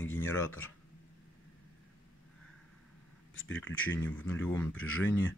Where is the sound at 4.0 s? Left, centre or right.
Centre.